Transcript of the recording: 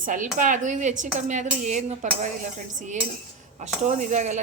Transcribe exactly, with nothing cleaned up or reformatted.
ಸ್ವಲ್ಪ ಅದು ಇದು ಹೆಚ್ಚು ಕಮ್ಮಿ ಆದರೂ ಏನು ಪರವಾಗಿಲ್ಲ ಫ್ರೆಂಡ್ಸ್, ಏನು ಅಷ್ಟೊಂದು ಇದಾಗಲ್ಲ.